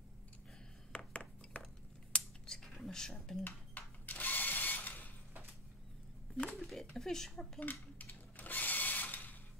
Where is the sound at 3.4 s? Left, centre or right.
Left.